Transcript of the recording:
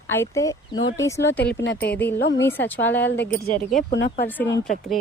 అయితే నోటీసులో తెలిపిన తేదీల్లో మీ సచివాలయాల దగ్గర జరిగే పునఃపరిశీలన ప్రక్రియ.